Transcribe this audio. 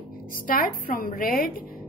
Start from red.